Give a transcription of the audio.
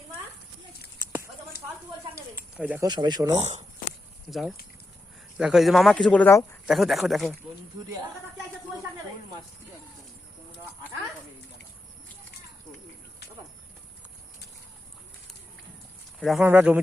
ওই দেখো সবাই শোনো, যাও দেখো, এই যে মামা কিছু বলে দাও, দেখো দেখো দেখো। বন্ধুরা, ফুল মাস্তি একদম, তোমরা আসলে হবে এই জায়গা। এখন আমরা জমি।